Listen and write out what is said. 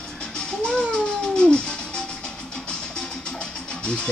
Woo!